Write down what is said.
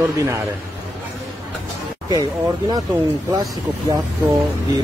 Ordinare. Ok, ho ordinato un classico piatto di